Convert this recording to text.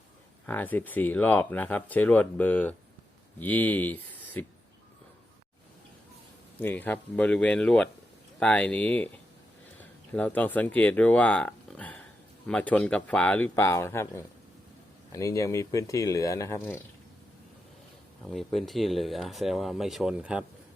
54 รอบนะครับ ใช้ลวดเบอร์ 20 นี่ครับบริเวณลวดใต้นี้ เราต้องสังเกตด้วยว่ามาชนกับฝาหรือเปล่านะครับ อันนี้ยังมีพื้นที่เหลือนะครับนี่มีพื้นที่เหลือแสดงว่าไม่ชนครับ